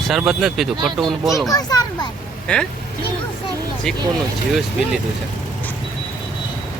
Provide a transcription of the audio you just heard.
શરબત નથી પીધું, ખોટું બોલો. હે, ચીકુનું જ્યુસ પી લીધું છે.